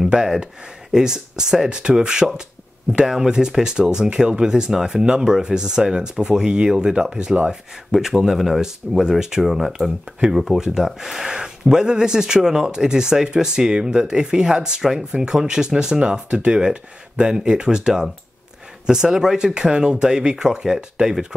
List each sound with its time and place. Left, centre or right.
0.1 s speech: centre
7.4 s speech: centre